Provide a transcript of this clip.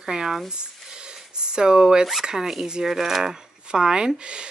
Crayons, so it's kind of easier to find.